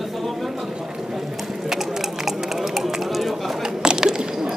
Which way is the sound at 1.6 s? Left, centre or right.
Centre.